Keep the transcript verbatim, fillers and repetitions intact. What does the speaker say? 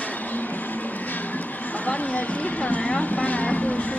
宝宝，你的鸡可能要翻来覆去。